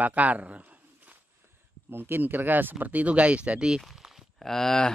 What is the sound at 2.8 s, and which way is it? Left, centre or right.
Speech, right.